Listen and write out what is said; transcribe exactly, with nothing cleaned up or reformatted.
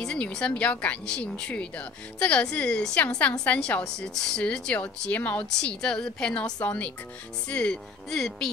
是女生比较感兴趣的，这个是向上三小时持久睫毛器，这个是 Panasonic，是日币。